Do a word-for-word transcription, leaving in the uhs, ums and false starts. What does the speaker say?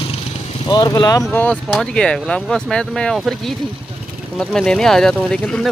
और गुलाम गौस पहुंच गया है। गुलाम गौस, मैं तुम्हें ऑफ़र की थी तो मैं तुम्हें लेने आ जाता हूँ, लेकिन तुमने।